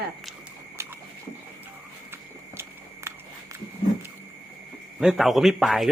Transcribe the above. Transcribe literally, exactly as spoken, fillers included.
ในเตาก็มีปลาย